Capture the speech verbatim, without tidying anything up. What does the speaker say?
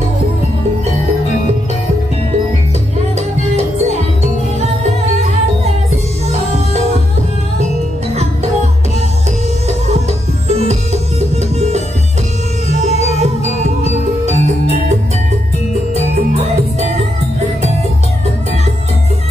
(no speech)